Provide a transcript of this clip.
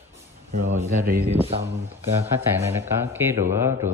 Rồi là review xong khách sạn này nó có cái rửa.